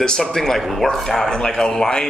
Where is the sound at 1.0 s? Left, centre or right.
Centre.